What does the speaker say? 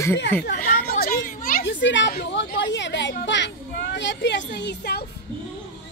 You see that blue house boy here by back. He piercing himself.